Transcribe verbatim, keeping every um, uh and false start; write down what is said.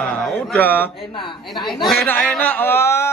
Udah. Enak, enak, enak. Enak, enak. Wah.